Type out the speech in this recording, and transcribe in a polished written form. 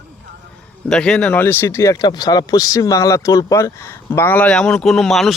দেখেন, knowledge city একটা সারা পশ্চিম বাংলা তোলপাড়। বাংলার এমন কোনো মানুষ।